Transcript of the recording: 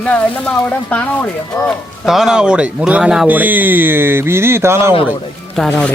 என்ன மாவட்டம்? தானாவோடையா? தானா ஓடை, முருகமூர்த்தி வீதி, தானா ஓடை. தானாவோடை.